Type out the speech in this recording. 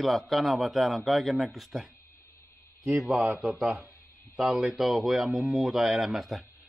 Tilaa kanava, täällä on kaiken näköistä kivaa tallitouhuja ja mun muuta elämästä.